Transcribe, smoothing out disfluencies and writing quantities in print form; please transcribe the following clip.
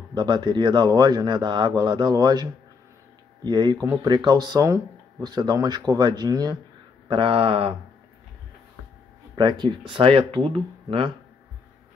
Da bateria da loja, né? Da água lá da loja. E aí, como precaução, você dá uma escovadinha para que saia tudo, né?